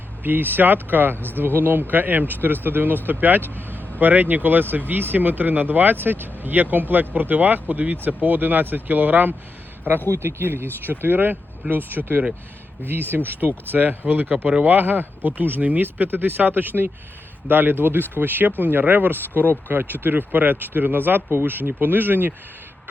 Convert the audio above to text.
50 з двигуном КМ 495. Передні колеса 8,3 на 20. Є комплект противаг. Подивіться, по 11 кг. Рахуйте кількість: 4 плюс 4. 8 штук. Це велика перевага. Потужний міст 50-очний. Далі дводискове зчеплення, реверс, коробка 4 вперед, 4 назад, повишені, понижені.